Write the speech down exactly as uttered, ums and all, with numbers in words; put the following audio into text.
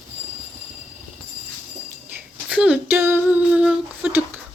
ফুটুক ফুটুক।